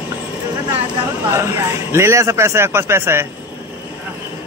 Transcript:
ले ले ऐसा पैसा है, पास पैसा है।